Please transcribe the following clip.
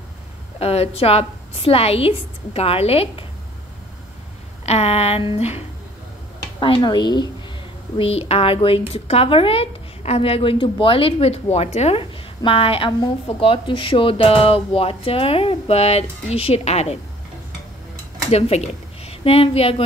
Chopped sliced garlic, and finally we are going to cover it and we are going to boil it with water. My Ammu forgot to show the water, but you should add it. Don't forget. Then we are going